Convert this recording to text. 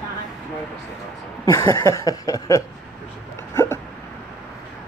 Do you mind if I step outside? Appreciate that.